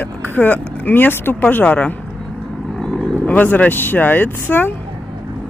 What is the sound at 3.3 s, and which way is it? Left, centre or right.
Speech, left.